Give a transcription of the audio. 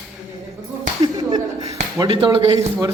ಹೊಡಿತವಳು guys.